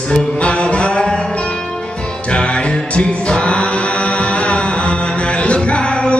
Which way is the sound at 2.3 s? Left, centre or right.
Left.